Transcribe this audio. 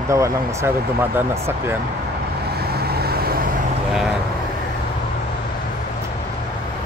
Walang masyado dumadaan na sasakyan. Yan.